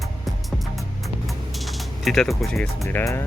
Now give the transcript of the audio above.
뒷좌석 보시겠습니다.